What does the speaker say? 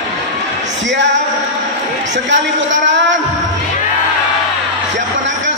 Siap sekali putaran? Siap menangkan.